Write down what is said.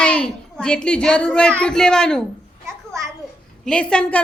નહીં, જેટલી જરૂર હોય એટલું જ લેવાનું. લખવાનું. લેસન.